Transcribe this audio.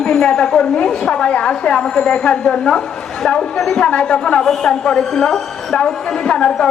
নেতা কর্মী সবাই আসে আমাকে দেখার জন্য। দাউদকান্দি থানায় তখন অবস্থান করেছিল। দাউদকান্দি থানার।